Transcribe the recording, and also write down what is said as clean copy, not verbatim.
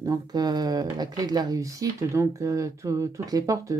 Donc, la clé de la réussite, donc toutes les portes.